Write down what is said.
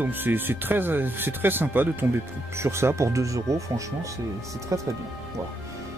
Donc c'est très sympa de tomber sur ça pour 2 euros, franchement c'est très très bien. Voilà.